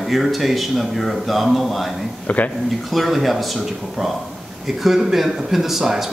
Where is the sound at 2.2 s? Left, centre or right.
Left.